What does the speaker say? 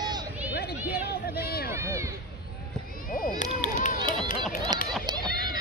Ready, get over there. Oh.